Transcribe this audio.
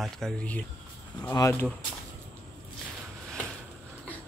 बात कर रही है। आ दो।